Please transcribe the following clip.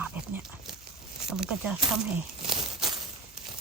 แบบเนี้ย แล้วมันก็จะทำให้